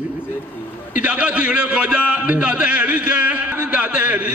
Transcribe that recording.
Ìjàkadì rẹ kọjá nígbà tẹ́ ẹ̀rí jẹ, nígbà tẹ́ ẹ̀rí.